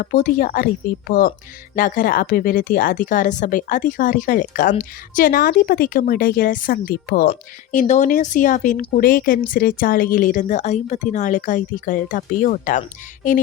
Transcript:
புதிய அறிவிப்பு. நகர அபிவிருத்தி அதிகார சபை அதிகாரிகளுக்கும் ஜனாதிபதிக்கும் இடையில் சந்திப்பு. இந்தோனேசியாவின் குடேகன் சிறைச்சாலையில் இருந்து 54 கைதிகள் தப்பியோட்டம். இனி.